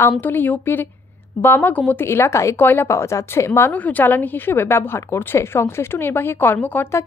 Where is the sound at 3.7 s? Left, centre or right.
Left.